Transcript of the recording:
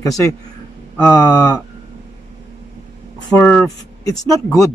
Kasi it's not good.